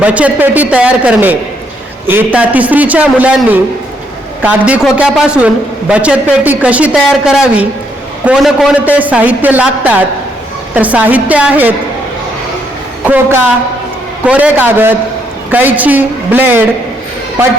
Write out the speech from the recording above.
बचत पेटी तयार करणे. इयत्ता तिसरीच्या मुलांनी कागदी खोक्यापासून बचत पेटी कशी तयार करावी, कोणकोणते साहित्य लागतात? तर साहित्य आहेत खोका, कोरे कागद, कैची, ब्लेड, पट्टी.